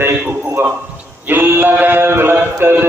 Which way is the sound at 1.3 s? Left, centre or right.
Right.